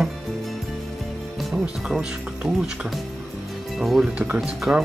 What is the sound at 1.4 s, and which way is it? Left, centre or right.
Music, centre.